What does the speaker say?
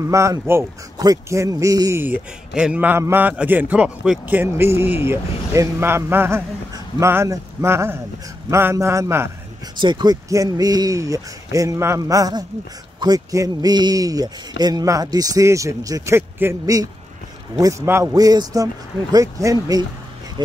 Mind, whoa, quicken me in my mind. Again, come on, quicken me in my mind, mind, mind, mind, mind, mind. Say, quicken me in my mind, quicken me in my decisions, quicken me with my wisdom, quicken me.